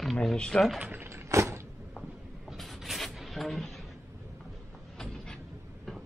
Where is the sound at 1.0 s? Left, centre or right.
Right.